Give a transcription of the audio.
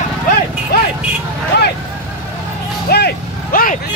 Woi, woi, woi. Woi, woi.